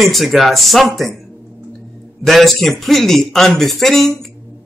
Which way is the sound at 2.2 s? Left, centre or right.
Centre.